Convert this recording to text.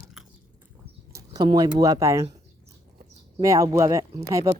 ขโมยบัวไป แม่เอาบัวไปให้ป้า